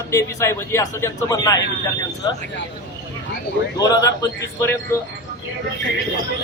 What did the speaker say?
23 ऐवजी, असं त्यांचं म्हणणं आहे विद्यार्थ्यांचं. 2025 पर्यंत.